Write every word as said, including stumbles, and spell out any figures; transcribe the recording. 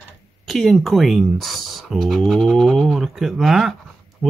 Key and coins. Oh, look at that.